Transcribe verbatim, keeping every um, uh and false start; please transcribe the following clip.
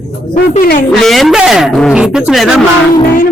లేదే, చూపించలేదమ్మా.